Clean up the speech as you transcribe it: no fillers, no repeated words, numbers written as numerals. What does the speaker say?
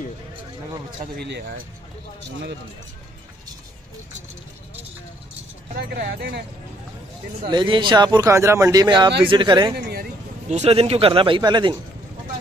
अच्छा तो ही लिया है। ले जी, शाहपुर कांजरा मंडी में आप विजिट करें। दूसरे दिन क्यों करना है भाई, पहले दिन।